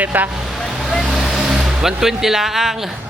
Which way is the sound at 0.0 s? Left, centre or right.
Right.